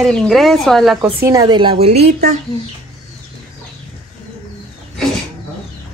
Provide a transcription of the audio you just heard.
El ingreso a la cocina de la abuelita.